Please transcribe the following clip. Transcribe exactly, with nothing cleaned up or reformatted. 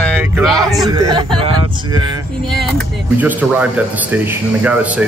Grazie, grazie. Di niente. We just arrived at the station, and I gotta say,